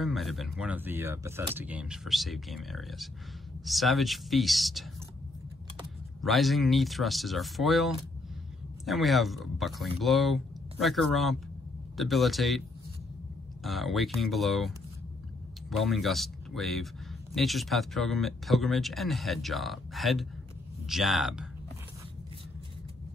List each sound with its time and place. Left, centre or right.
0.0 s a man's voice: centre
6.2 s a man's voice: centre
13.7 s a man's voice: centre
15.7 s a man's voice: centre